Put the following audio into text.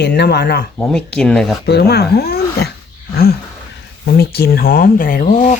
เห็นนะบ่าวเนาะ มองไม่กินเลยครับ เปิดออกมาหอมจ้ะ เอ้า มันมีกลิ่นหอมจังได๋ดอก